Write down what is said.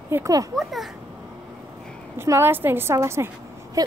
Here, come on. What the? It's my last thing. It's our last thing.